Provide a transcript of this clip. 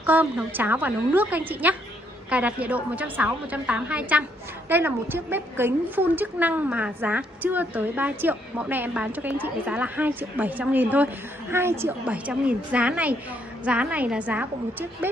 Cơm, nấu cháo và nấu nước các anh chị nhé. Cài đặt nhiệt độ 160, 180, 200. Đây là một chiếc bếp kính full chức năng mà giá chưa tới 3 triệu. Mẫu này em bán cho các anh chị với giá là 2.700.000 thôi. 2.700.000. Giá này là giá của một chiếc bếp.